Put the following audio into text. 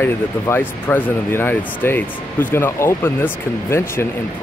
That the Vice President of the United States, who's going to open this convention in